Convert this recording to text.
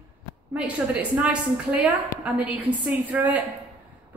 Make sure that it's nice and clear and that you can see through it.